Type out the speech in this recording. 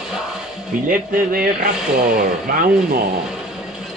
Filete de Raptor, va uno.